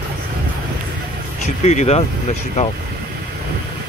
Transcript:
4, да, насчитал.